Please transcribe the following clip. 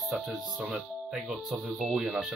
Znaczy w stronę tego, co wywołuje nasze